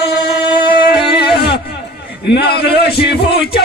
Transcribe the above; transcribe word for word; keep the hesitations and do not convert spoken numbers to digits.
ما غلوش يفوت.